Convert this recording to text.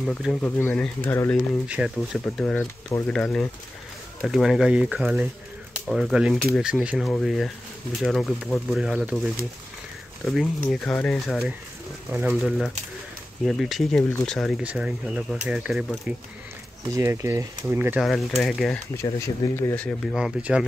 बकरियों को भी मैंने घर वाले ही नहीं शहतूत से पत्ते वगैरह तोड़ के डाले हैं, ताकि मैंने कहा ये खा लें। और कल इनकी वैक्सीनेशन हो गई है, बेचारों की बहुत बुरी हालत हो गई थी, तो अभी ये खा रहे हैं सारे अल्हम्दुलिल्लाह। ये अभी ठीक है बिल्कुल सारी की सारी, अल्लाह पाक खैर करे। बाकी ये है कि अब इनका चारा रह गया है बेचारे दिल की वजह से, अभी वहाँ पे।